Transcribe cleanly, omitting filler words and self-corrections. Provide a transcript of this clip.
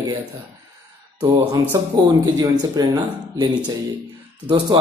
गया था। तो हम सबको उनके जीवन से प्रेरणा लेनी चाहिए। तो दोस्तों।